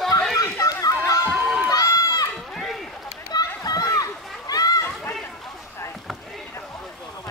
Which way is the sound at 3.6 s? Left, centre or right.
Left.